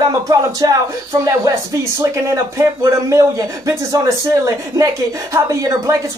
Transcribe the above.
I'm a problem child from that West V, slicking in a pimp with a million bitches on the ceiling, naked. I be in her blankets.